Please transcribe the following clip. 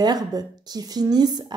Verbes qui finissent.